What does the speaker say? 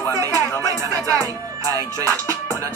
I made it on my time and Hydrated. When I